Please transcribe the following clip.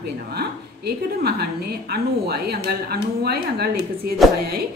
වෙනවා. ඒකට මහන්නේ 90යි අඟල් 90යි අඟල් 110යි.